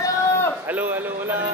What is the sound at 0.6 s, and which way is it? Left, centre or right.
Speech, right.